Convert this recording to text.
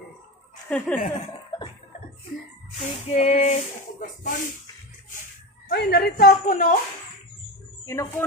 Sige. Ay, narito ako, no? Kinukuha.